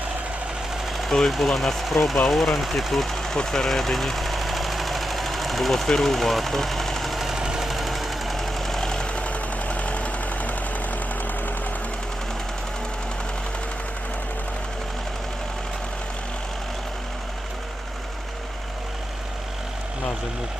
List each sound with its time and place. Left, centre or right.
1.1 s sewing machine: centre
9.1 s engine knocking: left